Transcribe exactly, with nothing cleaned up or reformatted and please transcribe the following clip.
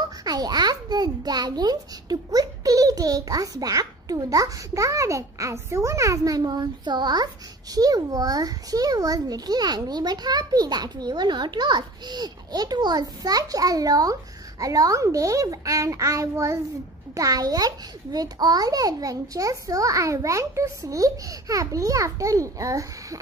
I asked the dragons to quickly take us back to the garden. As soon as my mom saw us, she was she was little angry but happy that we were not lost. It was such a long a long day and I was tired with all the adventures, so I went to sleep happily after uh,